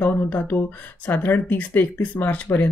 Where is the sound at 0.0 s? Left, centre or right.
Left.